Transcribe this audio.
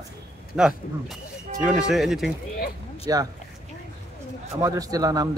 Na, you wanna say anything? Yeah. Mother's Day la naam.